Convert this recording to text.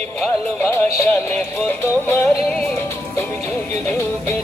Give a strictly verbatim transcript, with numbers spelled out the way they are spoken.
ভালোবাসা নেব তোমারই, তুমি যুগে যুগে।